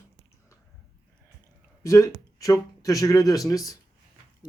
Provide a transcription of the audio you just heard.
Bize çok teşekkür edersiniz.